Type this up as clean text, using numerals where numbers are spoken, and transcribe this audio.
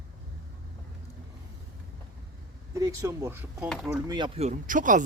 Direksiyon boşluk kontrolümü yapıyorum. Çok az.